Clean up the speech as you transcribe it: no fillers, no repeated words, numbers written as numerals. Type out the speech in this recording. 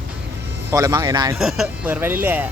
พอแล้วมั้งไอ้นาย เปิดไปเรื่อยๆ